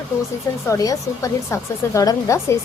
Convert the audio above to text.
2 சீசன்ஸோடைய super hit success தொடர்ந்து தான்.